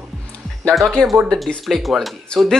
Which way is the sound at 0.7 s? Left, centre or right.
Centre.